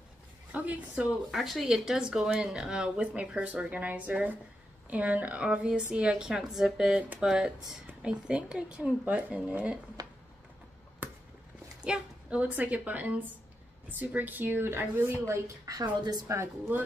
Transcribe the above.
Okay, so actually it does go in with my purse organizer, and obviously I can't zip it, but I think I can button it. Yeah, it looks like it buttons. Super cute. I really like how this bag looks.